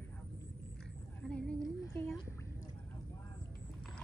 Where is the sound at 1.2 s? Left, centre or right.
Centre.